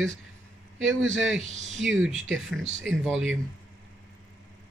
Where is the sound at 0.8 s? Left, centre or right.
Right.